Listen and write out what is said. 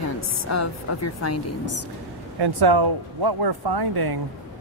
Of your findings? And so what we're finding